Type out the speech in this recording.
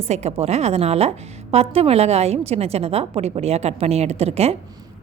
சேர்க்க போகிறேன். அதனால் 10 மிளகாயும் சின்ன சின்னதாக பொடி பொடியாக கட் பண்ணி எடுத்திருக்கேன்.